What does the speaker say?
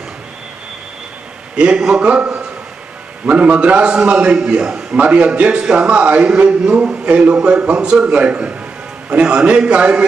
એક વખત મને મદ્રાસમાં લઈ ગયા, મારી અધ્યક્ષતામાં આયુર્વેદનું એ લોકોએ ફંક્શન રાખ્યું અને અનેક આયુર્વેદ.